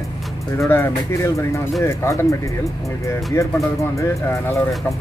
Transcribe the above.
So இதோட material பார்த்தீங்கன்னா வந்து காட்டன் மெட்டீரியல். உங்களுக்கு வியர் பண்ணுறதுக்கும் வந்து நல்ல ஒரு